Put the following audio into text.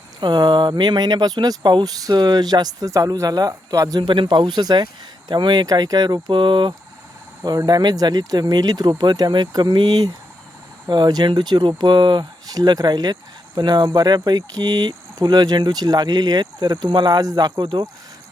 मे महिन्यापासूनच पाऊस जास्त चालू झाला, तो अजूनपर्यंत पाऊसच आहे. त्यामुळे काही काही रोपं डॅमेज झालीत, मेलीत रोपं, त्यामुळे कमी झेंडूची रोपं शिल्लक राहिलेत. पण बऱ्यापैकी फुलं झेंडूची लागलेली आहेत. तर तुम्हाला आज दाखवतो.